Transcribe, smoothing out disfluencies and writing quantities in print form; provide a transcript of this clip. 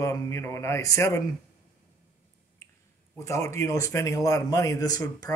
you know, an i7 without, you know, spending a lot of money, this would